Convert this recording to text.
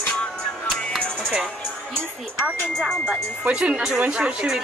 Okay. Use the up and down buttons. Which one should we